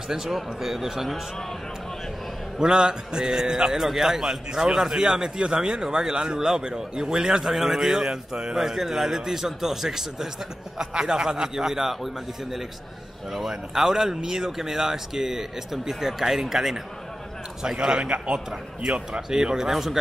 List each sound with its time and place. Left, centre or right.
0.1 s speech: centre
2.6 s a man's voice: centre
8.5 s a man's voice: centre
13.3 s a man's voice: centre
17.7 s a man's voice: right
19.3 s a man's voice: centre